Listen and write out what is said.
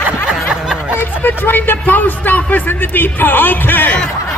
It's between the post office and the depot. Okay.